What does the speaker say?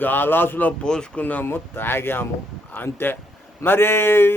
గ్లాసులో పోసుకున్నాము, తాగాము, అంతే. మరి.